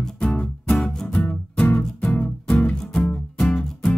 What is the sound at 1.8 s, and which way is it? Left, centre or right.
Music, centre.